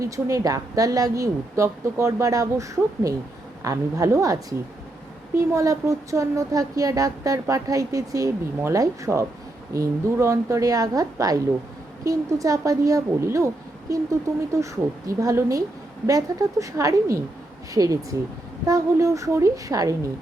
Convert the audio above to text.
পিছনে ডাক্তার লাগিয়ে উত্ত্যক্ত করবার আবশ্যক নেই, আমি ভালো আছি। বিমলা প্রচ্ছন্ন থাকিয়া ডাক্তার পাঠাইতে চেয়ে বিমলাই সব। ইন্দুর অন্তরে আঘাত পাইল, কিন্তু চাপা দিয়া বলিল, কিন্তু তুমি তো সত্যি ভালো নেই, ব্যথাটা তো সারেনি। সেরেছে, তাহলেও শরীর সারেনি।